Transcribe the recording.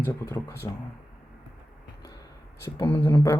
문제 보도록 하죠. 10번 문제는 빨간.